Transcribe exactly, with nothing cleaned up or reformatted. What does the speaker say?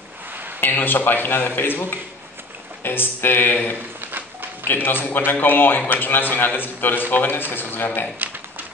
En nuestra página de Facebook, este, que nos encuentran como Encuentro Nacional de Escritores Jóvenes Jesús Gardea.